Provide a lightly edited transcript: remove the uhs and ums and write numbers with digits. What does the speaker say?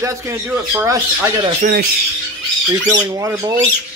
That's going to do it for us. I got to finish refilling water bowls.